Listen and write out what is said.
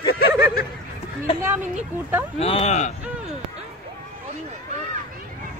മിന്നാമിന്നി കൂട്ടം.